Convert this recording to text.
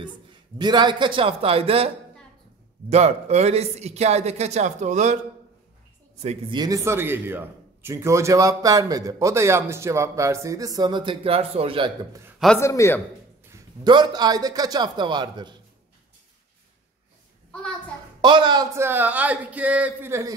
Bir ay kaç haftaydı? 4. Öyleyse 2 ayda kaç hafta olur? 8. Yeni soru geliyor. Çünkü o cevap vermedi. O da yanlış cevap verseydi sana tekrar soracaktım. Hazır mıyım? 4 ayda kaç hafta vardır? 16. 16. Aybike finali.